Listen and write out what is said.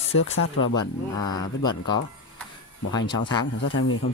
Xước sát và bẩn, vết bẩn có. Bảo hành 6 tháng, sản xuất 2000.